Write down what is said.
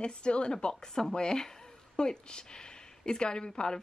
They're still in a box somewhere, which is going to be part of